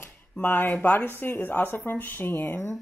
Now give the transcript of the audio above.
My bodysuit is also from Shein.